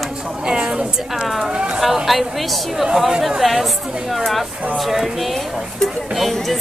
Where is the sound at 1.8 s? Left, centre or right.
Centre.